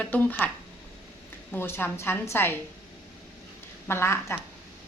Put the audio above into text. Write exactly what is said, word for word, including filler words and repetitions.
ตุ้มผัด หมูสามชั้นใส่ มะระจ้ะ